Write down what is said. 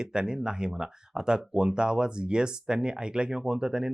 त्यांनी नाही म्हणा. आता कोणता आवाज येस त्यांनी ऐकला किंवा कोणता त्यांनी